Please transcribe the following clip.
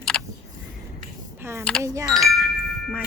พาแม่ย่า มา